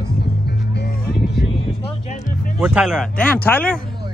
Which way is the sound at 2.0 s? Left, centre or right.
Left.